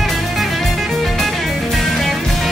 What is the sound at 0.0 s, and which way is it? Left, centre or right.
Music, centre.